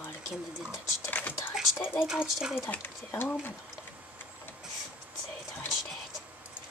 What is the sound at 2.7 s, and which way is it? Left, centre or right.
Speech, left.